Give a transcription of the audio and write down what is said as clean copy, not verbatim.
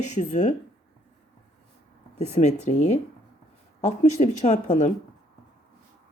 500'ü desimetreyi 60 ile bir çarpalım.